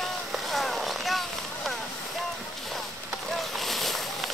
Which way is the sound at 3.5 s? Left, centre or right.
Centre.